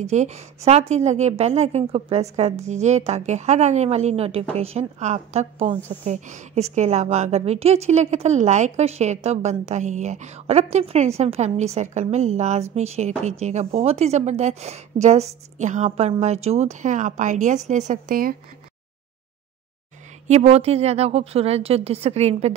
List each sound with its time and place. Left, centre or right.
0.0 s a woman's voice: right
20.2 s a woman's voice: right